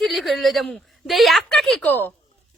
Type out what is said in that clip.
Seely করে লই যামু। দেই আপকা কি কো।